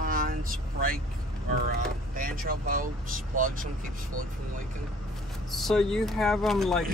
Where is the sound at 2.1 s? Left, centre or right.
Right.